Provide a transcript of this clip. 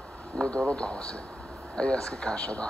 Iyo dowladda hoose ayaa iska kaashada.